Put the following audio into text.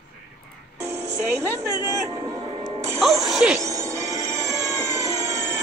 Say Limburger. Oh shit!